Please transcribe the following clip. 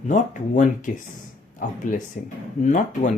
Not one kiss of blessing, not one.